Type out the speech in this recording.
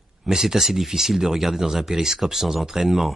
Mais c'est assez difficile de regarder dans un périscope sans entraînement.